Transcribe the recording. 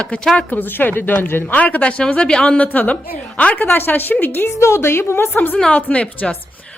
Çarkımızı şöyle döndürelim. Arkadaşlarımıza bir anlatalım. Arkadaşlar, şimdi gizli odayı bu masamızın altına yapacağız.